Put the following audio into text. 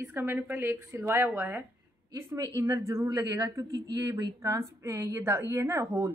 इसका मैंने पहले एक सिलवाया हुआ है, इसमें इनर जरूर लगेगा क्योंकि ये भाई ये है ना होल।